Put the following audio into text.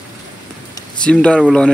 चिम्टार उलाउने।